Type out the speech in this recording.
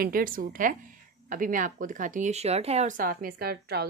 Printed suit है, अभी मैं आपको दिखाती हूँ। ये शर्ट है और साथ में इसका ट्राउज़र।